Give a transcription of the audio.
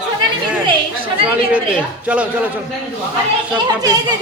সোনালী বেত্রে। চলো চলো চলো, সব complete।